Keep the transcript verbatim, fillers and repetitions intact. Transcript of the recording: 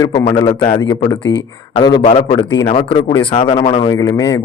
எதிர்ப்பு மண்டலத்தை அதிகப்படுத்தி, அதாவது பலப்படுத்தி, நமக்கு இருக்கக்கூடிய சாதாரணமான நோய்களுமே.